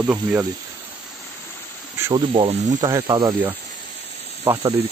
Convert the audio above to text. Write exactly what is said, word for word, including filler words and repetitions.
Dormir ali. Show de bola, muito arretado ali, ó. Parte ali de